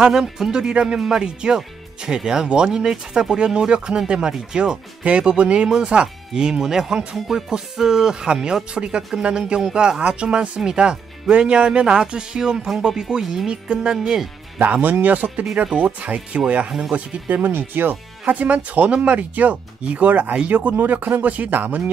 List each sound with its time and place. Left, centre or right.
0.0 s speech: centre
14.6 s speech: right
17.4 s speech: right
18.2 s speech: right